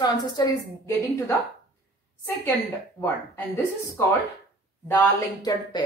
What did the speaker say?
Transistor is getting to the second one, and this is called Darlington pair.